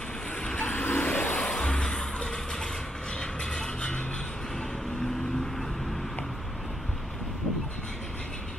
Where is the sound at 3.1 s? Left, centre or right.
Centre.